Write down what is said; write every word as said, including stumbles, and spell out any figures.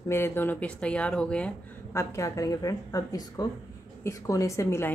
मेरे दोनों पीस तैयार हो गए हैं। अब क्या करेंगे फ्रेंड, अब इसको इस कोने से मिलाएंगे।